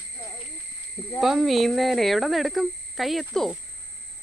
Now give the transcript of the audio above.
ഇപ്പം മീൻ നേരെ എവിടെ നിന്ന് എടുക്കും? കൈ എത്തുവോ?